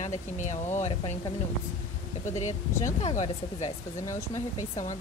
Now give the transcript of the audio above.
Daqui meia hora, 40 minutos. Eu poderia jantar agora se eu quisesse, fazer minha última refeição agora.